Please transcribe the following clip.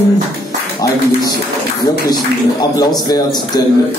Eigentlich wirklich ein Applaus wert, denn